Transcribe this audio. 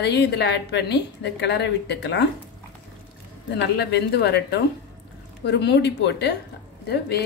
அதையும் இதில் ஆட் பண்ணி இதை கிளற விட்டுக்கலாம். இது நல்லா வெந்து வரட்டும். ஒரு மூடி போட்டு இதை